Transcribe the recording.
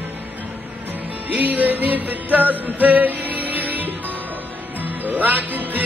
Even if it doesn't pay, I could.